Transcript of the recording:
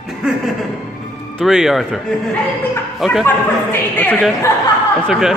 3, Arthur. Okay. That's okay. That's okay.